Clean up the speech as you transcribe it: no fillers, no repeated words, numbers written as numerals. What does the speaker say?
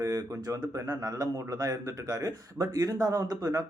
கொஞ்சம் வந்து பார்த்தீங்கன்னா நல்ல மூட்ல தான் இருந்துட்டு இருக்காரு. பட் இருந்தாலும் வந்து பார்த்தீங்கன்னா